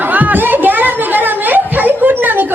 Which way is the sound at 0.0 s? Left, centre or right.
Right.